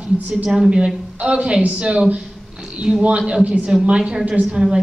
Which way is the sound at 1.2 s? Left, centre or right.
Right.